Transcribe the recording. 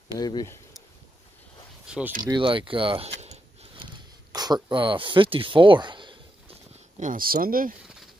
Maybe. It's supposed to be like 54. Yeah, Sunday?